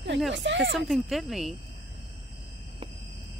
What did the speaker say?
I know, because something bit me.